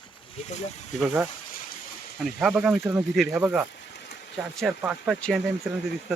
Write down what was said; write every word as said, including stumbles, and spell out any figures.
हे बघा आणि ह्या बघा मित्रांनो किती आहेत. ह्या बघा, चार चार पाच पाच चेंद्या मित्रांनो ते दिसतात.